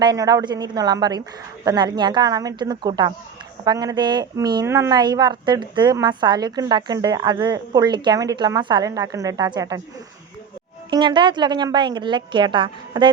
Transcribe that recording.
എന്നോട് അവിടെ ചെന്ന് ഇരുന്നോളാൻ പറയും. അപ്പം എന്നാലും ഞാൻ കാണാൻ വേണ്ടിയിട്ട് നിൽക്കൂട്ടാ. അപ്പം അങ്ങനെ ദേ മീൻ നന്നായി വറുത്തെടുത്ത് മസാലയൊക്കെ ഉണ്ടാക്കുന്നുണ്ട്. അത് പൊള്ളിക്കാൻ വേണ്ടിയിട്ടുള്ള മസാല ഉണ്ടാക്കുന്നുണ്ട് കേട്ടോ ചേട്ടൻ. ഇങ്ങനത്തെ കാര്യത്തിലൊക്കെ ഞാൻ ഭയങ്കര ലക്കിയാട്ടാ. അതായത്.